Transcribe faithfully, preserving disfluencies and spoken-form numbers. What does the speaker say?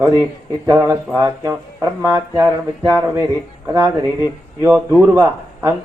భవతి ఇత్యరణస్వాక్యం బ్రహ్మాత్యారణ విద్యారమేరి కదాచరీతి యో దూర్వ.